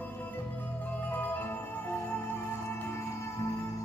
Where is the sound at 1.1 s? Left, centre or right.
Left.